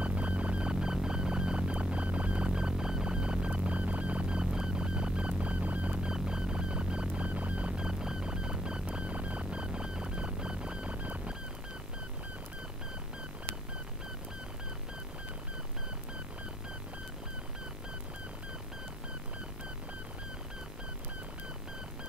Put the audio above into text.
(no speech)